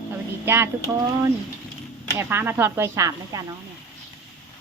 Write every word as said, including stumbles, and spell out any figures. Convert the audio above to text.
สวัสดีจ้าทุกคน แม่พามาทอดกล้วยฉาบนะจ้าน้องเนี่ย